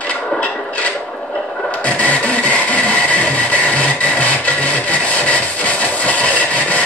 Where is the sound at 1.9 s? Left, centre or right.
Left.